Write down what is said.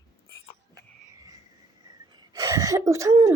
Utanıram.